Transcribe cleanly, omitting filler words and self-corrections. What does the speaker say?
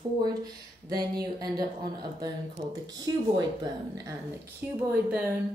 Forward, then you end up on a bone called the cuboid bone, and the cuboid bone.